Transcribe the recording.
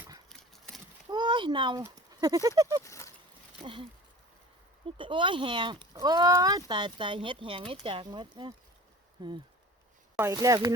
โอ้ยเน่า โอ้ยแห้งโอ้ยตายตายเห็ดแห้งนี่จากหมดนะ ปล่อยอีกแล้วพี่